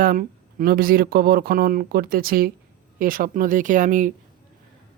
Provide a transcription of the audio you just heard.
নবীজির কবর খনন করতেছে। এ স্বপ্ন দেখে আমি।